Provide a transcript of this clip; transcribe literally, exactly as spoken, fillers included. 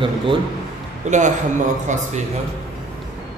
نقول، ولها حمام خاص فيها.